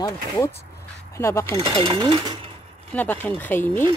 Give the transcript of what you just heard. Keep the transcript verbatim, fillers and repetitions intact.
الخوت، حنا باقيين مخيمين، حنا باقيين مخيمين.